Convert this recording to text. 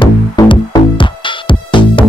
(no speech)